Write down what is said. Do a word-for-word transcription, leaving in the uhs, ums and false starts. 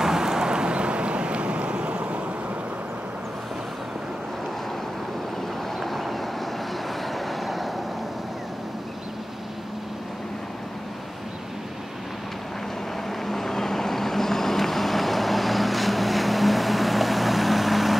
(no speech)